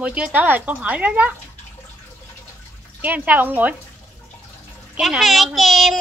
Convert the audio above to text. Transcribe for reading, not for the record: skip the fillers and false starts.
Muội chưa trả lời câu hỏi đó đó. Kem sao bạn muội? Kem nào ngon hơn? Kem.